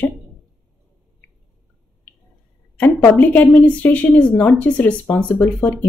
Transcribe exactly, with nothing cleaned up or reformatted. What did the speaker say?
And public administration is not just responsible for